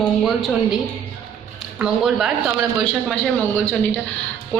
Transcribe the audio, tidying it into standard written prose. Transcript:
মঙ্গলচণ্ডী, মঙ্গলবার। তো আমরা বৈশাখ মাসের মঙ্গলচণ্ডীটা।